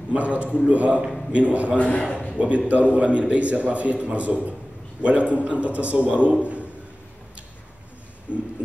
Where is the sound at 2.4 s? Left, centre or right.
Right.